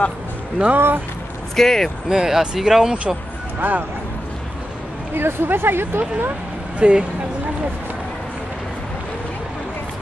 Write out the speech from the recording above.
No, es que así grabo mucho. Ah. Y lo subes a YouTube, ¿no? Sí. Algunas veces.